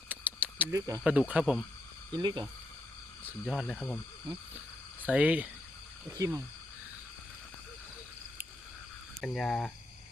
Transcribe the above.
กินลึกเหรอ ปลาดุกครับผม กินลึกเหรอ สุดยอดเลยครับผม ไซส์ ขี้มัน กันยา